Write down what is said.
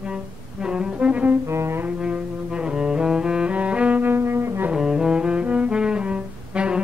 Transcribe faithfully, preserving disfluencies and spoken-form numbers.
(no speech)